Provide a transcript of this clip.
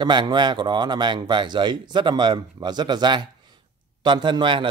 Cái màng loa của nó là màng vải giấy rất là mềm và rất là dai. Toàn thân loa là.